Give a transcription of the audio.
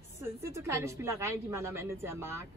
Es sind so kleine Spielereien, die man am Ende sehr mag.